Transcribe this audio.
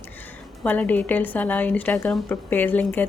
వాళ్ళ డీటెయిల్స్ అలా Instagram page link.